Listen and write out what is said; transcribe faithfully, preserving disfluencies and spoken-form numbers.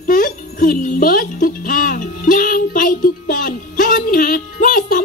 ปลุกขึ้นเบิดทุกทางย่างไปทุกบอนฮอนหาว่าส